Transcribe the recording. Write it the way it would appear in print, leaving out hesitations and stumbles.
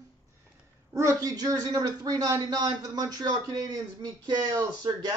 Rookie jersey number 399 for the Montreal Canadiens, Mikhail.